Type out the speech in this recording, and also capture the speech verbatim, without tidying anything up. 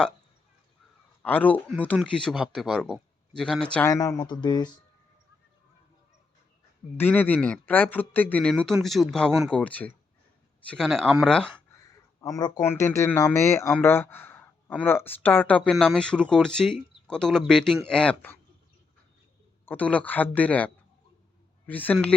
আরও নতুন কিছু ভাবতে পারব। যেখানে চায়নার মতো দেশ দিনে দিনে প্রায় প্রত্যেক দিনে নতুন কিছু উদ্ভাবন করছে, সেখানে আমরা আমরা কন্টেন্টের নামে, আমরা আমরা স্টার্ট আপের নামে শুরু করছি কতগুলো বেটিং অ্যাপ, কতগুলো খাদ্যের অ্যাপ। রিসেন্টলি।